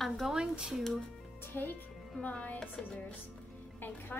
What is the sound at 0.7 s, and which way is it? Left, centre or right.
Speech, centre.